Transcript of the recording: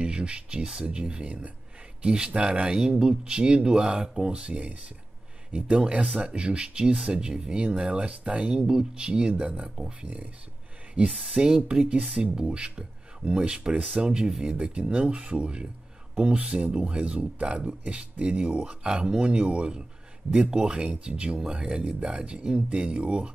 Justiça divina, que estará embutido à consciência. Então, essa justiça divina, ela está embutida na consciência. E sempre que se busca uma expressão de vida que não surja como sendo um resultado exterior, harmonioso, decorrente de uma realidade interior,